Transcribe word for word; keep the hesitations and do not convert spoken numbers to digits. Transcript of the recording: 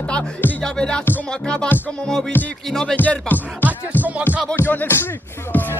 Y ya verás cómo acabas como Moby Dick y no de hierba. Así es como acabo yo en el flip.